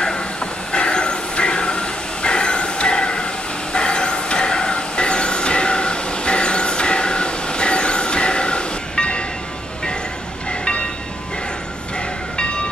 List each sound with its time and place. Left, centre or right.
0.7 s train: left